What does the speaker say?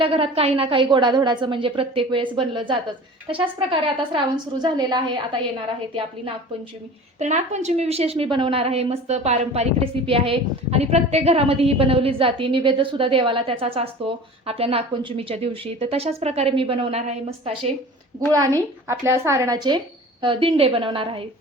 घरात काही ना काही गोडाधोडाचं म्हणजे प्रत्येक वेळेस बनलं जातंच. तशाच प्रकारे आता श्रावण सुरू झालेला आहे, आता येणार आहे ती आपली नागपंचमी. तर नागपंचमी विशेष मी बनवणार आहे, मस्त पारंपरिक रेसिपी आहे आणि प्रत्येक घरामध्ये ही बनवलीच जाते. नैवेद्यसुद्धा देवाला त्याचाच असतो आपल्या नागपंचमीच्या दिवशी. तर तशाच प्रकारे मी बनवणार आहे मस्त असे गुळ आणि आपल्या सारणाचे दिंडे बनवणार आहे.